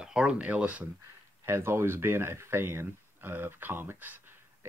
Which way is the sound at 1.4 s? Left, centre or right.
Right.